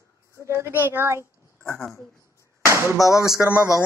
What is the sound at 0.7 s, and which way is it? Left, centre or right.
Speech, right.